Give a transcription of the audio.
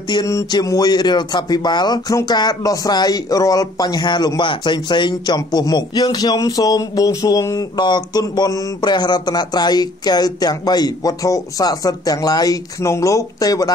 ទានជាមួយរដ្ឋាភិបាលក្នុងការដោះស្រាយរាល់បញ្ហាលំបាកផ្សេងៗចំពោះមុខ។ យើងខ្ញុំសូមបួងសួងដល់គុណបុណ្យព្រះរតនត្រ័យកែវទាំង3 វត្ថុស័ក្តិសិទ្ធិទាំងឡាយក្នុងលោក ទេវតា។